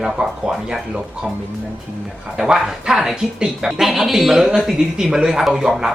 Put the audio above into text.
เราก็ขออนุญาตลบคอมเมนต์นั้นทิ้งนะครับแต่ว่าถ้าอันไหนที่ติแบบได้ครับติมาเลยเออติดีๆติมาเลยครับเรายอมรับ